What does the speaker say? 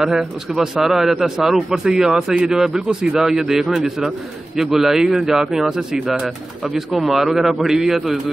है। उसके बाद सारा आ जाता है, सारा ऊपर से यहाँ से ये जो है बिल्कुल सीधा, ये देख लें जिस तरह ये गोलाई में जाके यहाँ से सीधा है। अब इसको मार वगैरह पड़ी हुई है तो।